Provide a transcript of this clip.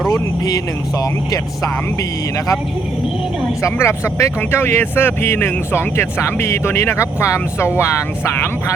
รุ่น P1273B นะครับ สำหรับสเปคของเจ้า Acer P1273B ตัวนี้นะครับ ความสว่าง